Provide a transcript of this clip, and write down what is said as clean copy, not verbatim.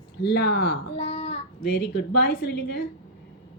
லா. லா. Very good. பாய் சொல்லிடுங்க.